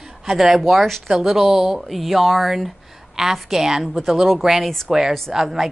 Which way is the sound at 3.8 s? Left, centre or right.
Centre.